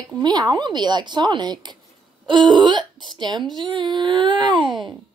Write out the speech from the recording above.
Man, I want to be like Sonic. Stems.